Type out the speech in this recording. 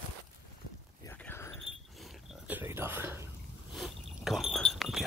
Yeah, okay. That's feed off. Come on, good girl.